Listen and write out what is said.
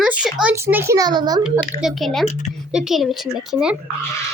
Şu içindekini alalım. Dökelim. Dökelim içindekini.